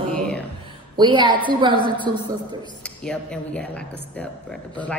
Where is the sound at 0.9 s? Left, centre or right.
Centre.